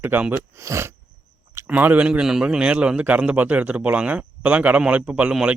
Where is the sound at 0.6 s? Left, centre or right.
Right.